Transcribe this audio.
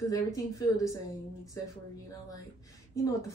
Because everything feel the same except for, you know, like, you know what the